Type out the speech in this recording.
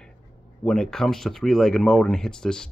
When it comes to three-legged mode and hits this